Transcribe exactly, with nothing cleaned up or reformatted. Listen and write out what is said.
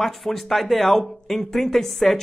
Smartphone está ideal em trinta e sete.